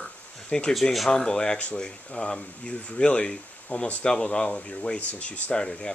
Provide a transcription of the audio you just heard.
I think you're being humble, actually. You've really almost doubled all of your weight since you started, haven't